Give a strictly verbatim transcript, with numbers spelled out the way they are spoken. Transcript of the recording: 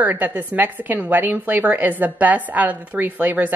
Heard that this Mexican wedding flavor is the best out of the three flavors.